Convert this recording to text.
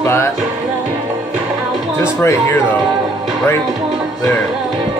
Spot. Just right here though. Right there.